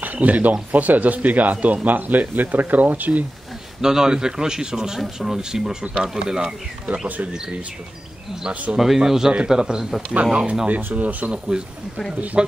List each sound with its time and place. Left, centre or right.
0.0 s speech: right
3.8 s speech: centre
8.7 s speech: centre; by 10.7 s right
10.8 s speech: right
11.3 s speech: centre